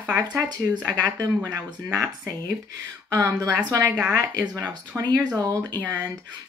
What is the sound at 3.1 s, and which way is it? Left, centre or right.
Speech, right.